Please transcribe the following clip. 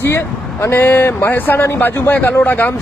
છીએ અને મહેસાણાની બાજુમાં એક અલોડા ગામ.